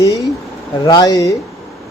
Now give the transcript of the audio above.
এই রায়ে।